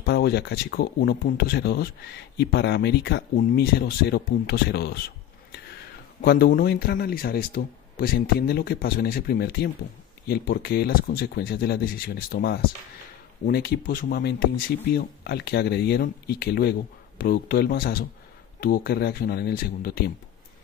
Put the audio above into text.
Para Boyacá Chicó 1.02 y para América un mísero 0.02. Cuando uno entra a analizar esto, pues entiende lo que pasó en ese primer tiempo y el porqué de las consecuencias de las decisiones tomadas. Un equipo sumamente insípido al que agredieron y que luego, producto del mazazo, tuvo que reaccionar en el segundo tiempo.